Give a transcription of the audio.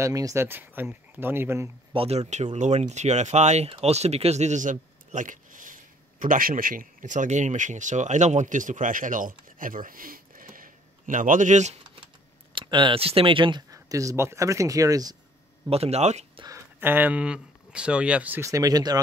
That means that I don't even bother to lower the TRFI, also because this is a like production machine, it's not a gaming machine, so I don't want this to crash at all, ever. Now voltages, system agent, this is everything here is bottomed out, and so you have system agent